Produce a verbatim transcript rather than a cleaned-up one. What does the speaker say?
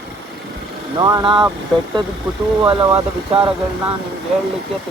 ನೋಡೋಣ, ಬೆಟ್ಟದ ಕುತೂಹಲವಾದ ವಿಚಾರಗಳನ್ನ ನಿಮ್ಗೆ ಹೇಳಲಿಕ್ಕೆ.